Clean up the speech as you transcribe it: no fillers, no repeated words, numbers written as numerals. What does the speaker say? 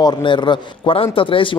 Corner. 43esimo.